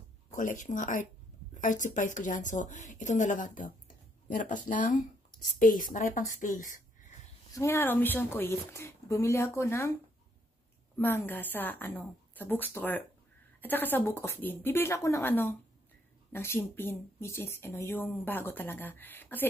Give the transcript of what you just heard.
Collection, mga art supplies ko dyan. So, itong dalawa to. Meron pa silang space. Marami pang space. So, ngayong araw, mission ko is, bumili ako ng manga sa, ano, sa bookstore. At saka sa Book Off din. Bibili ako ng, ano, ng Shinpin, which is, ano, yung bago talaga. Kasi,